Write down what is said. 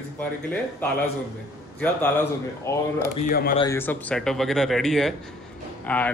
Safari के लिए ताला जोन में, जी हाँ ताला जोन में। और अभी हमारा ये सब सेटअप वगैरह रेडी है। एंड।